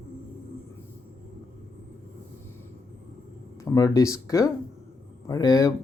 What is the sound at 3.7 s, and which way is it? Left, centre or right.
Speech, centre.